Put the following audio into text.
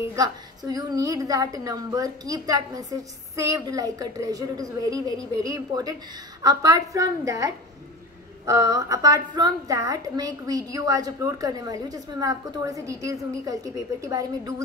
So you need that number, keep that message saved like a treasure. It is very very very important. Apart from that मैं एक video आज upload करने वाली हूँ जिसमें मैं आपको थोड़े से डिटेल्स दूंगी कल के पेपर के बारे में, डूज।